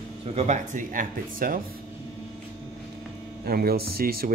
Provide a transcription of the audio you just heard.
So we'll go back to the app itself and we'll see, so